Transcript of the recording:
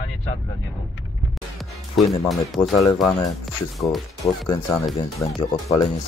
Nie czad dla niego. Płyny mamy pozalewane, wszystko poskręcane, więc będzie odpalenie.